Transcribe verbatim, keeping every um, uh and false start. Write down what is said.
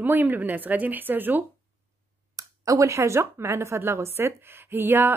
المهم البنات، غادي نحتاجو أول حاجة معنا في هاد la recette هي.